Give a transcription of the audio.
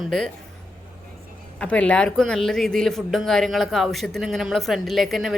ഉണ്ട്. അപ്പോൾ എല്ലാവർക്കും നല്ല രീതിയിൽ ഫുഡും കാര്യങ്ങളൊക്കെ ആവശ്യത്തിന് ഇങ്ങനെ നമ്മളെ ഫ്രണ്ടിലേക്ക് തന്നെ.